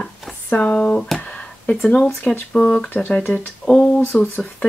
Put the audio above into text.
So it's an old sketchbook that I did all sorts of